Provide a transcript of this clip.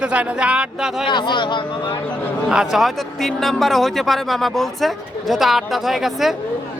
চায় না যে 8 দাঁত হয়ে গেছে। আচ্ছা, হয়তো 3 নাম্বারও হইতে পারে, মামা বলছে যেহেতু 8 দাঁত হয়ে গেছে।